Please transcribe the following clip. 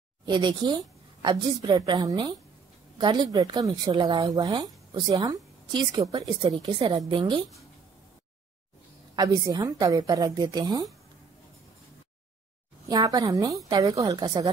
ये देखिए, अब जिस ब्रेड पर हमने गार्लिक ब्रेड का मिक्सचर लगाया हुआ है उसे हम चीज़ के ऊपर इस तरीके से रख देंगे। अब इसे हम तवे पर रख देते हैं। यहाँ पर हमने तवे को हल्का सा